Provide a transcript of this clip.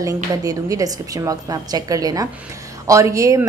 Link मैं दे दूँगी description box में, आप चेक कर लेना। और ये।